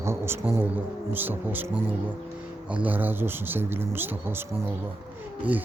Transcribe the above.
Osmanoğlu, Mustafa Osmanoğlu. Allah razı olsun sevgili Mustafa Osmanoğlu. İyi.